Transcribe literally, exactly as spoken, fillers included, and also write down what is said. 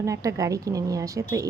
একটা গাড়ি কিনে নিয়ে আসে। তো।